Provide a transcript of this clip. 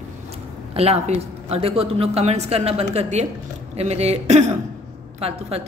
अल्लाह हाफिज़। और देखो तुम लोग कमेंट्स करना बंद कर दिए, ये मेरे फालतू फालतू।